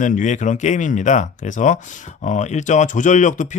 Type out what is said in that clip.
류의 그런 게임입니다. 그래서 일정한 조절력도